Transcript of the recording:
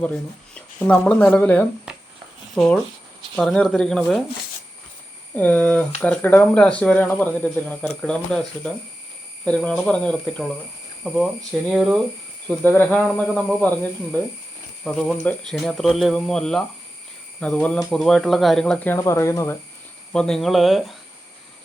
പറയുന്നു. അപ്പം നമ്മൾ നിലവിൽ ഇപ്പോൾ പറഞ്ഞു നിർത്തിയിരിക്കുന്നത് കർക്കിടകം രാശി വരെയാണ് പറഞ്ഞു നിർത്തിയിരിക്കുന്നത്. കർക്കിടകം രാശിയുടെ കാര്യങ്ങളാണ് പറഞ്ഞു നിർത്തിയിട്ടുള്ളത്. അപ്പോൾ ശനി ഒരു ശുദ്ധഗ്രഹമാണെന്നൊക്കെ നമ്മൾ പറഞ്ഞിട്ടുണ്ട്. അതുകൊണ്ട് ശനി അത്ര വലിയ ഇതൊന്നും അല്ല. അതുപോലെ തന്നെ പൊതുവായിട്ടുള്ള കാര്യങ്ങളൊക്കെയാണ് പറയുന്നത്. അപ്പോൾ നിങ്ങൾ